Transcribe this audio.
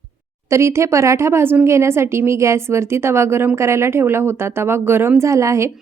तर इथे पराठा भाजून घेण्यासाठी मी गॅसवरती तवा गरम करायला ठेवला होता. तवा गरम झाला आहे.